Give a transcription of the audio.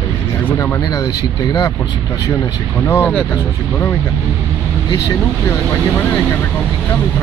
De alguna manera desintegradas por situaciones económicas, socioeconómicas. Ese núcleo de cualquier manera hay que reconquistarlo y